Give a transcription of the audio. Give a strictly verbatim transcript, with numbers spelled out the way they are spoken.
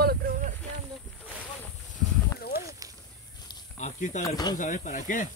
Aquí está vergüenza, ¿ves para qué?